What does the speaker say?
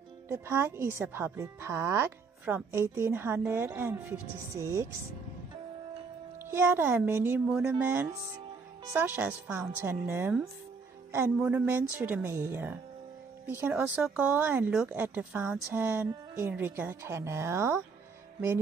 The park is a public park from 1856. Here there are many monuments, such as Fountain Nymph and Monument to the Mayor. We can also go and look at the fountain in Riga Canal. Many